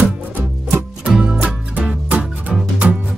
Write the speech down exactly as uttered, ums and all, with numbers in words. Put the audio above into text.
(no speech)